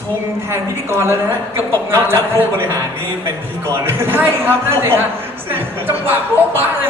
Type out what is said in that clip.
ชงแทนพิธีกรแล้วนะฮะเกือบตกงาน นอกจากผู้บริหารนี่เป็นพิธีกรด้วย ใช่ครับนั่นสิฮะจังหวะโป๊ะบะเลย